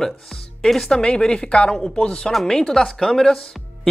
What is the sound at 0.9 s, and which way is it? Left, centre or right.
A woman's voice, left.